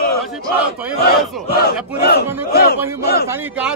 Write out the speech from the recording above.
Pode pá, eu tô ileso. É por isso, mano, que eu vou rimando, tá ligado?